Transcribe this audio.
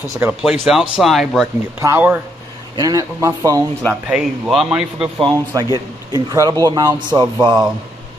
I got a place outside where I can get power, internet with my phones, and I pay a lot of money for the phones, and I get incredible amounts of